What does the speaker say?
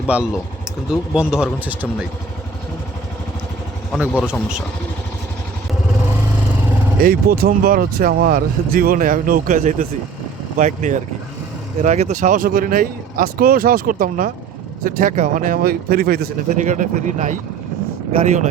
বাড়লো, কিন্তু বন্ধ হওয়ার কোনো সিস্টেম নেই। অনেক বড় সমস্যা। এই প্রথমবার হচ্ছে আমার জীবনে আমি নৌকায় যাইতেছি বাইক নিয়ে আর কি। এর আগে তো সাহসও করি নাই, আজকেও সাহস করতাম না যে ঠেকা, মানে আমি ফেরি পাইতেছি না, ফেরিঘাটে ফেরি নাই, গাড়িও নাই।